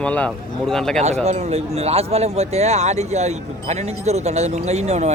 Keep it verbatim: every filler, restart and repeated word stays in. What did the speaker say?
మళ్ళా మూడు గంటలకి ఎంత కాదు. రాజపాలెంలో ఇప్పుడు నేను రాజపాలెం పోతే ఆడి ఇప్పుడు పన్నెండు నుంచి జరుగుతుంది. అది నువ్వు ఇన్నే.